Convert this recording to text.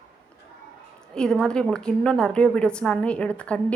இது மாதிரி உங்களுக்கு இன்னும் நிறைய வீடியோஸ் நான் எடுத்து கண்டிப்பாக.